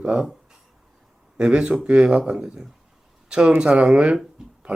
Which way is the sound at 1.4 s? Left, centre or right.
Right.